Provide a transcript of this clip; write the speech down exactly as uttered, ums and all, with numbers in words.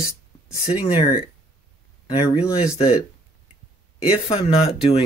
Sitting there, and I realized that if I'm not doing